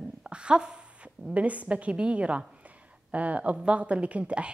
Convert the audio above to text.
خف بنسبة كبيرة الضغط اللي كنت.